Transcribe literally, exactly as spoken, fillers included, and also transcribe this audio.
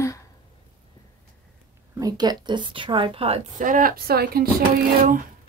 Let me get this tripod set up so I can show you.